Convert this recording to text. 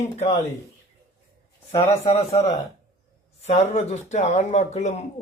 காளி சர சர சர சர்வ துஷ்ட ஆன்மாக்களும்.